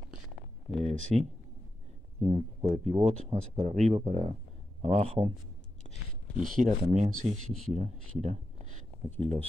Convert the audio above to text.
Sí, tiene un poco de pivot, hace para arriba, para abajo. Y gira también, sí, gira, gira. Aquí los